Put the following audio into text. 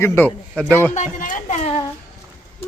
ഉണ്ടോ എന്റെ?